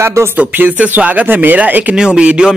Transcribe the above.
दोस्तों फिर से स्वागत है मेरा एक न्यू वीडियो में।